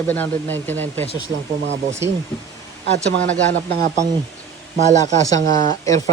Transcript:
799 pesos lang po, mga bossing. At sa mga naghanap na nga pang malakasang air